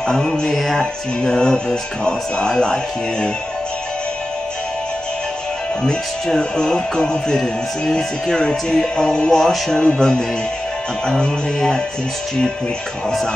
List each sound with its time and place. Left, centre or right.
0.0 s speech: centre
0.6 s music: centre
1.2 s speech: centre
5.9 s speech: centre